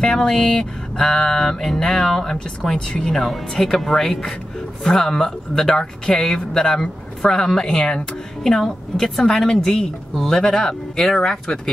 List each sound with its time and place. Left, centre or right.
0.0 s a woman's voice: centre
3.3 s a woman's voice: centre